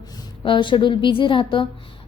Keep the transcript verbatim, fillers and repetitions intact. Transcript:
Schedule busy राहतं.